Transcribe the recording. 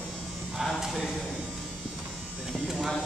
I have to chase him. Then he can latch.